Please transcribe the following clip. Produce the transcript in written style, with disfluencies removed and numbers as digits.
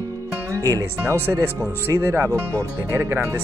El Schnauzer es considerado por tener grandes